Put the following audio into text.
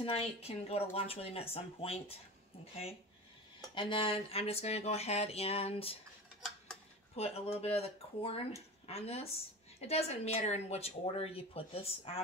Tonight, can go to lunch with him at some point, okay? And then I'm just going to go ahead and put a little bit of the corn on this. It doesn't matter in which order you put this.